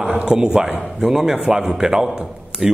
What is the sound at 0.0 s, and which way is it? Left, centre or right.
A man's voice, right.